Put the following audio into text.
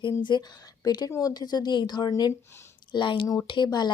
যে পেটের মধ্যে যদি এই ধরনের লাইন ওঠে বা।